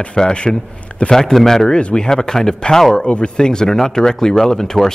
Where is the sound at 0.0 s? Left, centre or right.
Left.